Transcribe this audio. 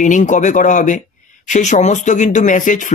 Training কবে করা হবে, সেই সমস্ত কিন্তু মেসেজ।